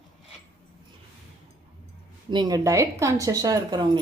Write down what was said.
நீங்கள் டயட் கான்ஷியஸாக இருக்கிறவங்க.